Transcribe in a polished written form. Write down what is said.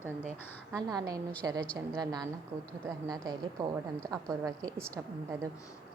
అలా నేను శరత్చంద్ర నాన్న కూతురు అన్న తేలిపోవడంతో అపూర్వకి ఇష్టం ఉండదు.